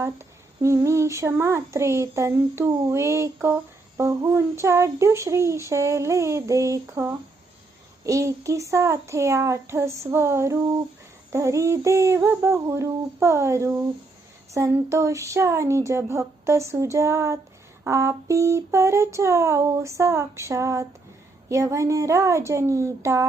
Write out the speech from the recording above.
निमिष मात्रे तंतु एक, बहु चाड्यु श्रीशैले देख. एकी साथे आठ स्वरूप, धरी देव बहुरूप रूप. संतोषा निज भक्त सुजात, आपी परचाओ साक्षात. यवन राजनी.